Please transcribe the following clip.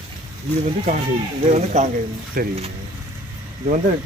இது வந்து காங்கேயம். இது வந்து காங்கேயம். சரிங்க. இது வந்து.